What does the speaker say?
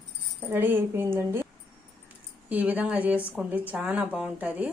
Ready అయిపోయిందండి. ఈ విధంగా చేసుకోండి, చాలా బాగుంటుంది.